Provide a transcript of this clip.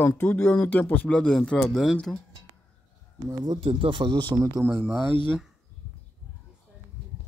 Tudo, eu não tenho possibilidade de entrar dentro, mas vou tentar fazer somente uma imagem.